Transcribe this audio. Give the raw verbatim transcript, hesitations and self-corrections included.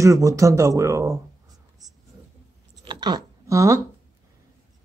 를 못한다고요. 아, 어?